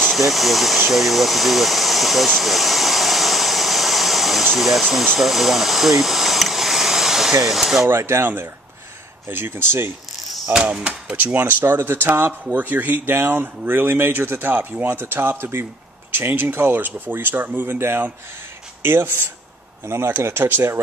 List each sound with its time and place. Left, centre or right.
0.1 s a sound: centre
4.5 s speech: centre
7.9 s speech: right
9.3 s speech: right
10.5 s speech: right
11.2 s speech: right
11.6 s speech: right
12.4 s speech: right